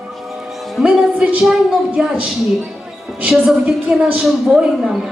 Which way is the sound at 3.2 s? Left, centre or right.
Centre.